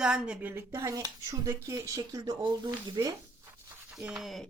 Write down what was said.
Düzenle birlikte hani şuradaki şekilde olduğu gibi.